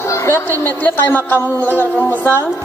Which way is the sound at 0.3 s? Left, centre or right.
Left.